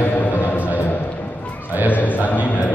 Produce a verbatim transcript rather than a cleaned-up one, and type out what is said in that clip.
Pertanyaan saya. Saya Sandi dari.